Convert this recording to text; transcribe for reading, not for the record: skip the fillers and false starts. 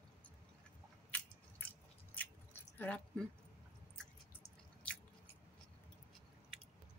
Sarap.